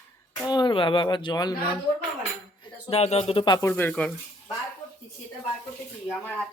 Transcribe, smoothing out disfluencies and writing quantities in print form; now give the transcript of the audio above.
ওর বাবা, আবার জল মল। দাও দাও, দুটো পাঁপড় বের কর। বার করছি, সেটা বার করতে কি আমার।